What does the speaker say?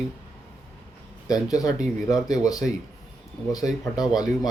त्यांच्यासाठी विरार ते वसई, वसई फाटा वालीव.